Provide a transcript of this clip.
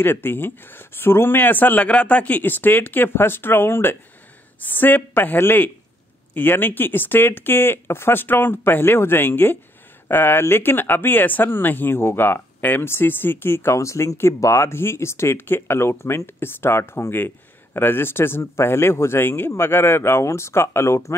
रहती हैं। शुरू में ऐसा लग रहा था कि स्टेट के फर्स्ट राउंड से पहले, यानी कि स्टेट के फर्स्ट राउंड पहले हो जाएंगे, लेकिन अभी ऐसा नहीं होगा। एमसीसी की काउंसलिंग के बाद ही स्टेट के अलॉटमेंट स्टार्ट होंगे। रजिस्ट्रेशन पहले हो जाएंगे मगर राउंड्स का अलॉटमेंट।